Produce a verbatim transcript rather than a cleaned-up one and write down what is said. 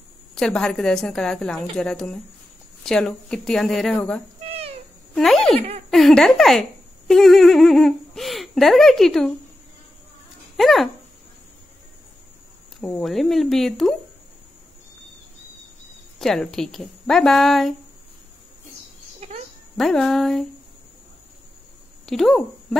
चल बाहर के दर्शन करा के लाऊं जरा तुम्हें। चलो कितनी अंधेरा होगा। नहीं डर गए डर गए टीटू, है ना? बोले मिल भी तू। चलो ठीक है, bye bye bye bye Titu.